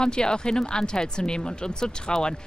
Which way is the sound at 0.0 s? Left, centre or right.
Centre.